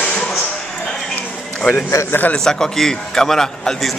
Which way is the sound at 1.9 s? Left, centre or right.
Left.